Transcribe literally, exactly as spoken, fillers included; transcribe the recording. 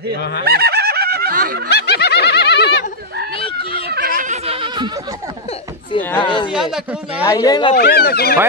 Ajá. Miki, espérate. Sí, sí anda con una. Ahí en la tienda.